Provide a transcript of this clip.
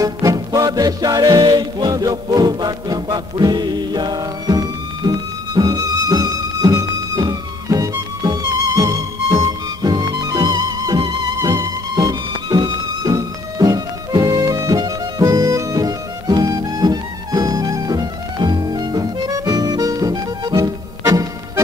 Só deixarei quando eu for pra Campa Fria.